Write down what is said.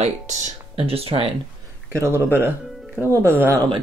White and just try and get a little bit of that on my